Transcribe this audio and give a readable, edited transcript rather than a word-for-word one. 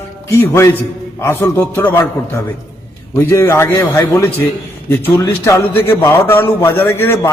কি হয়েছে আসল তথ্যটা বার করতে হবে। ওই যে আগে ভাই বলেছে যে 40টা আলু থেকে 12টা আলু বাজারে গেলে।